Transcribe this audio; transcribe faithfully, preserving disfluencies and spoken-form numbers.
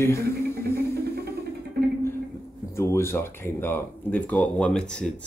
Those are kind of, they've got limited.